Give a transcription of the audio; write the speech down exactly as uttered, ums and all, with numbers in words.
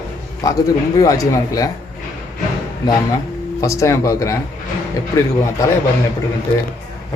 பார்க்கறதுக்கு ரொம்பவே ஆச்சரியமாக இருக்குல்ல இந்த ஆமை. ஃபஸ்ட் டைம் பார்க்குறேன். எப்படி இருக்கு பாருங்க, தலையை பாருங்க எப்படி இருக்குன்ட்டு.